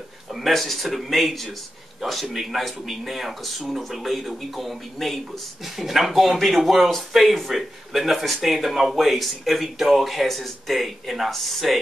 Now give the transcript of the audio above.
A message to the majors. Y'all should make nice with me now, cause sooner or later we gonna be neighbors. And I'm gonna be the world's favorite. Let nothing stand in my way. See, every dog has his day, and I say.